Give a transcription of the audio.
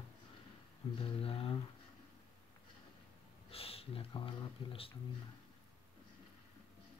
En verdad se le acaba rápido la estamina.